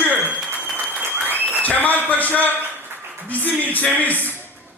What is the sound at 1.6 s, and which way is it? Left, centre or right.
A man's voice, left.